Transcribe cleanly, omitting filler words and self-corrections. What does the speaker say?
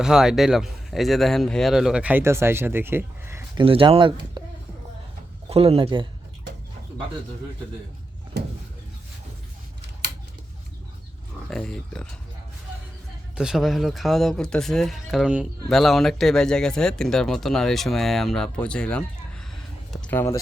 হ্যাঁ দিলাম। এই যে দেখেন ভাইয়ার ওই লোক খাইতেছে আইসা দেখি, কিন্তু জানলা খোলেন না কে? এই তো তো সবাই হলো খাওয়া দাওয়া করতেছে, কারণ বেলা অনেকটাই বেজে গেছে, 3টার মতন। আর এই সময় আমরা পৌঁছাইলাম। তো আপনারা আমাদের।